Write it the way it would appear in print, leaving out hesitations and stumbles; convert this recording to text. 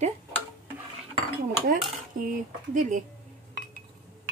നമുക്ക് ഈ ഇതില്ലേ.